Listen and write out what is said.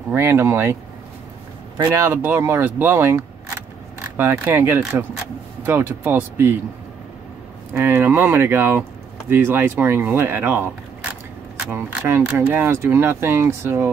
Randomly. Right now the blower motor is blowing, but I can't get it to go to full speed. And a moment ago, these lights weren't even lit at all. So I'm trying to turn down, it's doing nothing, so.